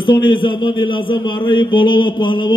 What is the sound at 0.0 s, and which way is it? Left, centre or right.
Speech, left.